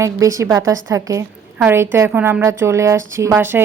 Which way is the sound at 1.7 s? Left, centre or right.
Right.